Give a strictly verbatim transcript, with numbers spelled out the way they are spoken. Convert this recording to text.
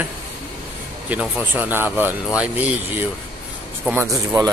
Que não funcionava no iMIDI, os comandos de volante.